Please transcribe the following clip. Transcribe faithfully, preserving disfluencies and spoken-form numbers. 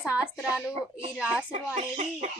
శాస్త్రాలు, ఈ రాసులు అనేవి.